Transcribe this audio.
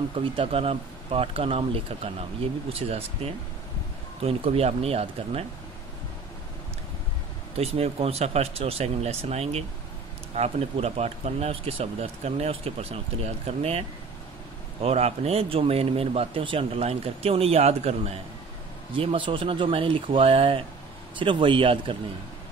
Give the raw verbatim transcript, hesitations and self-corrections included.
कविता का नाम, पाठ का नाम, लेखक का नाम, ये भी पूछे जा सकते हैं, तो इनको भी आपने याद करना है। तो इसमें कौन सा फर्स्ट और सेकंड लेसन आएंगे, आपने पूरा पाठ पढ़ना है, उसके शब्द अर्थ करने हैं, उसके प्रश्न उत्तर याद करने हैं और आपने जो मेन मेन बातें उसे अंडरलाइन करके उन्हें याद करना है। ये मत सोचना जो मैंने लिखवाया है सिर्फ वही याद करने हैं।